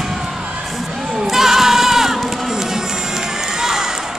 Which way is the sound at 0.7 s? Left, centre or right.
Centre.